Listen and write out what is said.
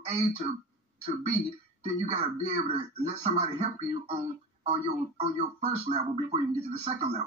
A to B, then you got to be able to let somebody help you on your first level before you can get to the second level.